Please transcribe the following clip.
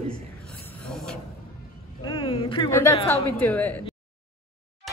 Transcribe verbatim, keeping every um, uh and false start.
Mm, And that's how we do it.